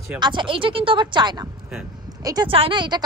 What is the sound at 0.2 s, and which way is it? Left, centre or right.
Speech, right.